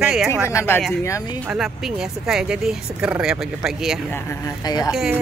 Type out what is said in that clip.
Ya, dengan bajunya Mi. Warna pink ya, suka ya. Jadi seger ya pagi-pagi ya. Ya, kayak. Oke.